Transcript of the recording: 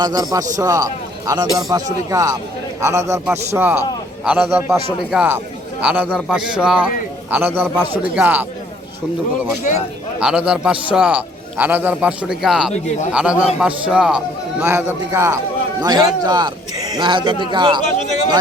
8500, 8500 টাকা, 8500, 8500 টাকা, 8500, 8500 টাকা। সুন্দর কত মাছটা। 8500, 8500 টাকা, 8500, 9000 টাকা, 9000, 9000 টাকা।